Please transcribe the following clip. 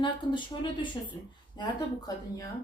Hakkında şöyle düşünsün. Nerede bu kadın ya?